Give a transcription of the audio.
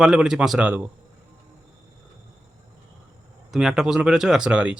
পারলে বলেছি 500 টাকা দেবো। তুমি একটা প্রশ্ন পেরেছো, 100 টাকা দিয়েছি।